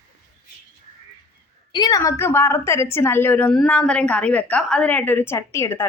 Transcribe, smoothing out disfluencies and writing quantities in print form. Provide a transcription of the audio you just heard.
ഇനി നമുക്ക് വറുത്തരച്ച് നല്ലൊരു ഒന്നാം തരം കറി വെക്കാം. അതിനായിട്ടൊരു ചട്ടി എടുത്ത്.